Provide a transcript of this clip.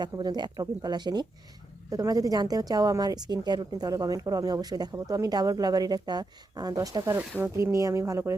এখন পর্যন্ত একটাও পিম্পল আসেনি। তো তোমরা যদি জানতে চাও আমার skin care routine, তাহলে কমেন্ট করো, আমি অবশ্যই দেখাবো। তো আমি ডাবর গ্লাবারির একটা 10 টাকার ক্রিম নিয়ে আমি ভালো করে